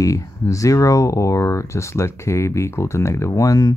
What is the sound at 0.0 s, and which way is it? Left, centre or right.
Speech, left.